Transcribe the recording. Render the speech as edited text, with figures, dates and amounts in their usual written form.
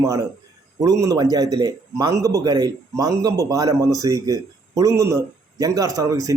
പുളിങ്കുന്ന് പഞ്ചായത്തിലെ മങ്കൊമ്പ് കരയിൽ മങ്കൊമ്പ് പാലം വന്ന സ്ഥിതിക്ക് പുളിങ്കുന്ന് ജങ്കാർ സർവീസിന്.